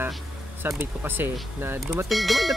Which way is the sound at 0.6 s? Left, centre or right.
Right.